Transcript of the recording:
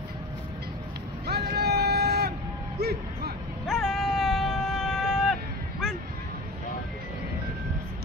Quick march.